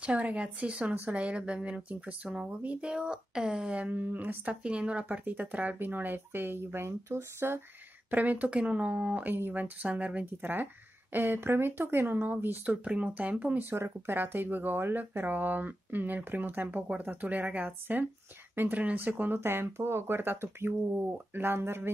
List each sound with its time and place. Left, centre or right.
0.0 s speech: centre
3.8 s speech: right
4.5 s speech: centre; by 7.6 s right
8.1 s speech: right
13.6 s speech: right